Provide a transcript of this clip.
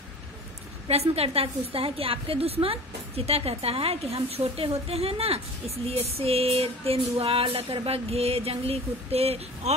प्रश्नकर्ता पूछता है कि आपके दुश्मन? चीता कहता है कि हम छोटे होते हैं ना, इसलिए शेर, तेंदुआ, लकड़बग्घे, जंगली कुत्ते और।